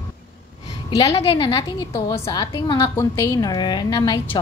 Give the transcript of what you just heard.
Ilalagay na natin ito sa ating mga container na may